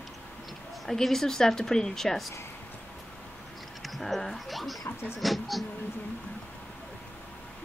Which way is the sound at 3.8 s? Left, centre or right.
Centre.